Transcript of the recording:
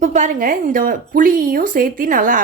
இப்போ பாருங்கள், இந்த புளியையும் சேர்த்து நல்லா